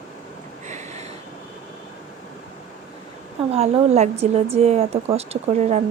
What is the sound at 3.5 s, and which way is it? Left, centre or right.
A woman's voice, right.